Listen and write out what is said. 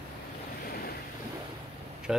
Trying